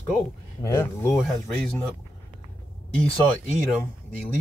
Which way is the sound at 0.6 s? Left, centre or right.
Centre.